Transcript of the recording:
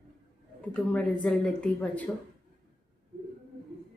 তো তোমরা রেজাল্ট দেখতেই পাচ্ছ।